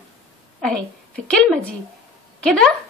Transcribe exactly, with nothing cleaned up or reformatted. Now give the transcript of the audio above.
اهي في الكلمة دي كده.